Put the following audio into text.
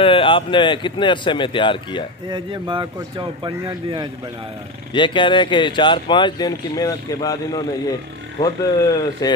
आपने कितने अरसे में तैयार किया है? ये जी मैं को 4-5 दिन बनाया। ये कह रहे हैं कि 4-5 दिन की मेहनत के बाद इन्होंने ये खुद से।